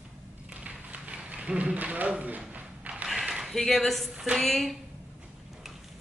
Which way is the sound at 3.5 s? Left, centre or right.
Centre.